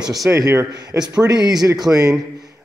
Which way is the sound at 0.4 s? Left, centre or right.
Right.